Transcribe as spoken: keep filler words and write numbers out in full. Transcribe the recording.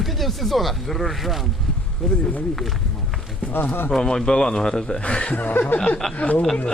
Открытием сезона. Дрожжам. Смотри, на видео снимаю. О, мой балан в гараже. Ага.